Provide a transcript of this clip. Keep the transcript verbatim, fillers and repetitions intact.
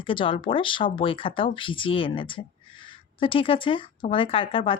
থেকে জল পড়ে সব বই খাতাও ভিজিয়ে এনেছে। তো ঠিক আছে, তোমাদের কার কার।